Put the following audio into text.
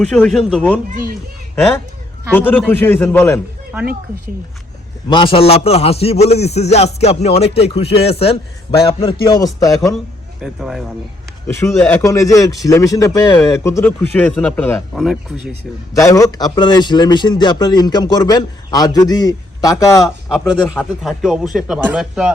খুশি হয়েছেন তো বোন? জি। হ্যাঁ, কতটুকু খুশি হয়েছেন বলেন? অনেক খুশি। মাশাআল্লাহ, আপনার হাসি বলে দিচ্ছে যে আজকে আপনি অনেকটাই খুশি হয়েছেন। ভাই, আপনার কি অবস্থা এখন? এই তো ভাই ভালো। এখন এই যে সেলাই মেশিনটা পেয়ে কতটুকু খুশি হয়েছেন আপনারা? অনেক খুশি হয়েছি। যাই হোক, আপনারা এই সেলাই মেশিন দিয়ে আপনারা ইনকাম করবেন, আর যদি টাকা আপনাদের হাতে থাকে অবশ্যই একটা ভালো একটা।